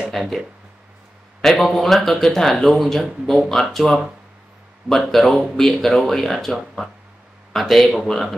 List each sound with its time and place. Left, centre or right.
0.2 s speech: centre
1.4 s speech: centre